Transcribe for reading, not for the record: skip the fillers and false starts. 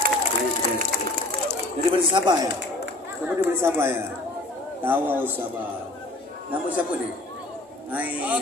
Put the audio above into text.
Baik, baik. Daripada Sabah ya? Kamu daripada Sabah ya? Tawau Sabah. Nama siapa ni? Ain.